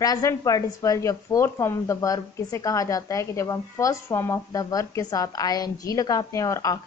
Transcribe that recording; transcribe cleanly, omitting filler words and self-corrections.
Present participle या fourth form of the verb किसे कहा जाता है कि जब हम first form of the verb के साथ ING लगाते हैं और आखिर।